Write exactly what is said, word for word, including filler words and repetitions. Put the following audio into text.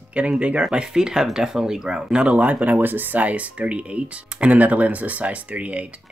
getting bigger. My feet have definitely grown. Not a lot, but I was a size thirty-eight. In the Netherlands, a size thirty-eight.